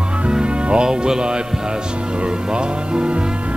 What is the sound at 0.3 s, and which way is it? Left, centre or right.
Music, right.